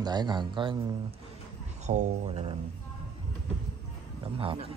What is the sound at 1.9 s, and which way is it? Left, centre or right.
Speech, centre.